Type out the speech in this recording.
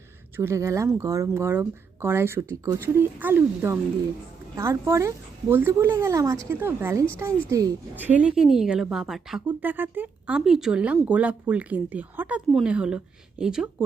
চলে গেলাম গরম গরম কড়াইশুঁটি কচুরি আলুর দম দিয়ে। তারপরে বলতে ভুলে গেলাম, আজকে তো ভ্যালেন্টাইন্স ডে। ছেলেকে নিয়ে গেল বাবা ঠাকুর দেখাতে, আমি চললাম গোলাপ ফুল কিনতে। হঠাৎ মনে হলো এই যে।